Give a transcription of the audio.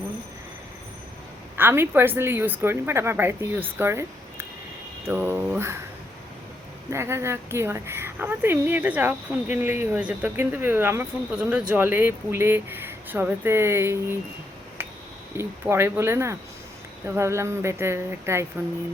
আমি personally use করিনি, but আমার বাড়িতে ইউজ করে। তো দেখা যাক কী হয়। আমার তো এমনি একটা যা ফোন কিনলেই হয়ে যেত, কিন্তু আমার ফোন প্রচণ্ড জলে পুলে সবেতে এই এই পড়ে বলে না, তো ভাবলাম বেটার একটা আইফোন নিয়ে।